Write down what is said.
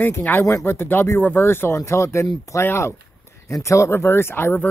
Thinking I went with the W reversal until it didn't play out. Until it reversed, I reversed.